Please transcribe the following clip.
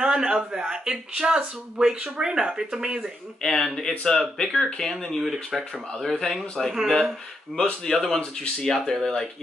None of that. It just wakes your brain up. It's amazing. And it's a bigger can than you would expect from other things. Like most of the other ones that you see out there, they're like